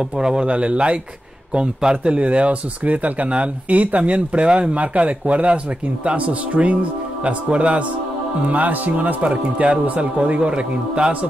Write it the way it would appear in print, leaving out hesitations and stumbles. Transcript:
Por favor, dale like, comparte el video, suscríbete al canal y también prueba mi marca de cuerdas Requintazo Strings, las cuerdas más chingonas para requintear. Usa el código Requintazo